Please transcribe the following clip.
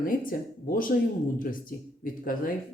Криниця Божої мудрості, відказав.